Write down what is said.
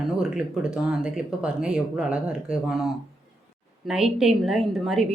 ஒரு கிளிப் எடுத்தோம். அந்த கிளிப்பை பாருங்கள், எவ்வளோ அழகாக இருக்குது வானம். நைட் டைமில் இந்த மாதிரி.